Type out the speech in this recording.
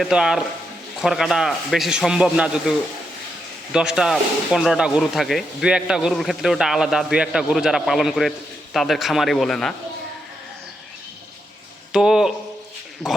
তো আর খড় কাটা বেশি সম্ভব না যদি 10টা 15টা গরু থাকে। দুই একটা গরুর ক্ষেত্রে ওটা আলাদা, দুই একটা গরু যারা পালন করে তাদের খামারি বলে না। তো।